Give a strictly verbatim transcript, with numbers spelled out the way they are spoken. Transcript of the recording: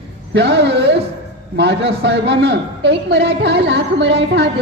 त्यावेळेस माझ्या साहेबांना एक मराठा लाख मराठा.